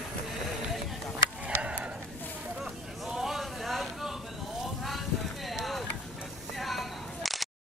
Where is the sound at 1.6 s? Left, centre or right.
Centre.